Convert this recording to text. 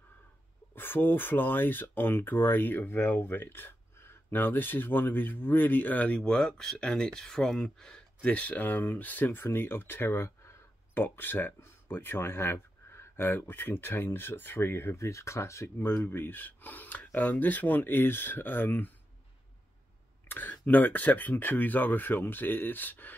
Four Flies on Grey Velvet. Now this is one of his really early works, and it's from this Symphony of Terror box set, which I have, which contains three of his classic movies. This one is no exception to his other films. It's